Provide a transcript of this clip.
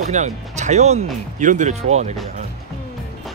그냥 자연 이런 데를 좋아하네 그냥.